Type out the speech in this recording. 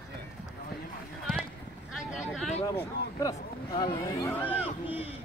Brawo. Teraz. Ale.